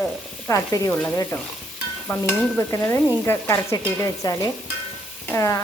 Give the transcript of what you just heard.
താല്പര്യമുള്ളത് കേട്ടോ. അപ്പം മീൻ വെക്കുന്നത് മീൻ കറിച്ചട്ടിയിൽ വെച്ചാൽ.